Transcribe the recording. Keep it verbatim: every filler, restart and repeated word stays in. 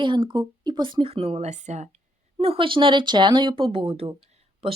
Циганку і посміхнулася. Ну, хоч нареченою побуду.